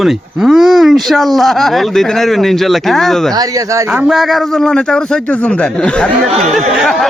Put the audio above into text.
ইনশাল্লাহ। গোল দিতে পারবেন ইনশাল্লাহ, কি বোঝা যায়? আমরা 11 জন মানে তারপরে 14 জন দেন।